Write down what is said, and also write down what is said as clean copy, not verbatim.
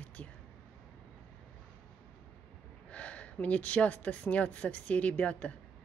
Мне часто снятся все ребята.